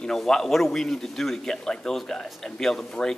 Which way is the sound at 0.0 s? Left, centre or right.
Centre.